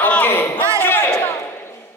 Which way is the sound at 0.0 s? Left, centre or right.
Left.